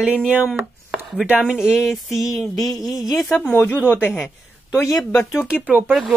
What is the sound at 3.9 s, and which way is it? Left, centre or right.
Speech, left.